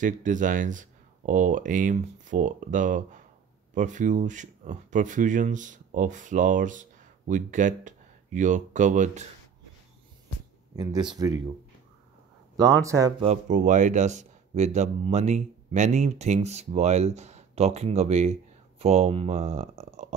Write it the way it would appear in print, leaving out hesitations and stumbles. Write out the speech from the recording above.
Designs or aim for the profusions of flowers, we get you covered in this video. Plants have provided us with the many, many things while talking away from.